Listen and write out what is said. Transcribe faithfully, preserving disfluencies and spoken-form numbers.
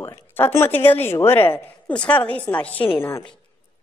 تموتيفي les joueurs مسخر دي سنا شيني نامي.